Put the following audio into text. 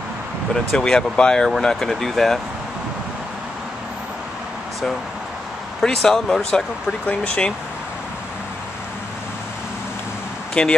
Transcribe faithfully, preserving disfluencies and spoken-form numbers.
But until we have a buyer, we're not gonna do that. So, pretty solid motorcycle, pretty clean machine. Candy.